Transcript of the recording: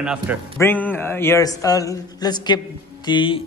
And after. Bring yours. Let's keep the.